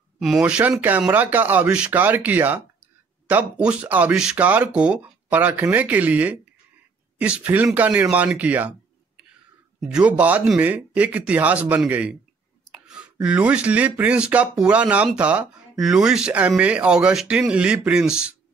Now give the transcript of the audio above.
Motion camera का आविष्कार किया, तब उस आविष्कार को परखने के लिए इस फिल्म का निर्माण किया, जो बाद में एक इतिहास बन गई। लुइस ली प्रिंस का पूरा नाम था Louis M A. Augustine Lee Prince.